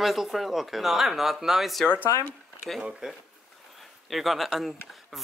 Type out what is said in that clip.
Friendly. Okay. No, I'm not. Now it's your time. Okay. Okay. You're gonna